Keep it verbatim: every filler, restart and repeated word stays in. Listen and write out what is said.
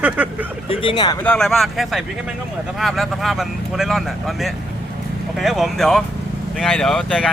จริงๆอ่ะไม่ต้องอะไรมากแค่ใส่พริกให้มันก็เหมือนสภาพแล้วสภาพมันโคไลร่อนอ่ะตอนนี้ โอเคครับผมเดี๋ยวยังไงเดี๋ยวเจอกัน